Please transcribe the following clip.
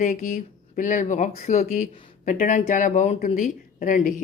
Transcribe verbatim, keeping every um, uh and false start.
పిల్లల బాక్స్లోకి పెట్టడానికి చాలా బాగుంటుంది. రండి.